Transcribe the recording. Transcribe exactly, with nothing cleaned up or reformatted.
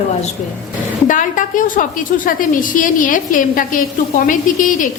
আসবে। ডালটাকেও সব কিছুর সাথে মিশিয়ে নিয়ে ফ্লেমটাকে একটু কমের দিকেই রেখে।